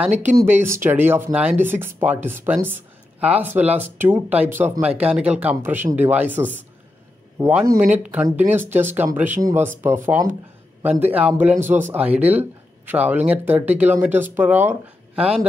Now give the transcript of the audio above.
Manikin-based study of 96 participants as well as two types of mechanical compression devices. 1 minute continuous chest compression was performed when the ambulance was idle, traveling at 30 km per hour, and